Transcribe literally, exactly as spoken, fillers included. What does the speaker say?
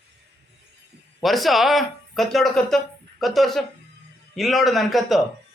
ವರ್ಷ ಕತ್ತು ನೋಡು, ಕತ್ತು ಕತ್ತು ವರ್ಷ. ಇಲ್ಲಿ ನೋಡು ನನ್ನ ಕತ್ತು.